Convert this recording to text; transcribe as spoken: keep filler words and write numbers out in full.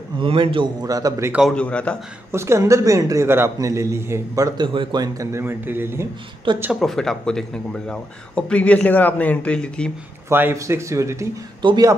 Movement जो हो रहा था, ब्रेकआउट जो हो रहा था, उसके अंदर भी एंट्री अगर आपने ले ली है, बढ़ते हुए कॉइन के अंदर में एंट्री ले ली है, तो अच्छा प्रॉफिट आपको देखने को मिल रहा होगा। और प्रीवियसली अगर आपने एंट्री ली थी five six U S D T, तो भी आप।